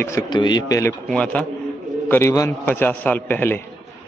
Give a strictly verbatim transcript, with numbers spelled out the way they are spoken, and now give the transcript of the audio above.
देख सकते हो ये पहले कुआं था, करीबन पचास साल पहले।